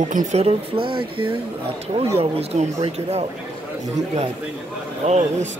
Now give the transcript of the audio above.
Confederate flag here. I told you I was going to break it out. And he got all this.